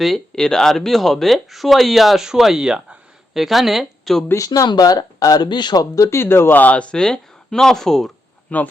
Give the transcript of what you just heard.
এর আরবি হবে সোয়াইয়া সোয়াইয়া। এখানে 24 নাম্বার আরবি শব্দটি দেওয়া আছে নফর।